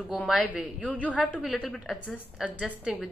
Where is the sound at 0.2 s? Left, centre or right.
Centre.